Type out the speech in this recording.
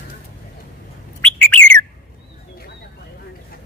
(no speech)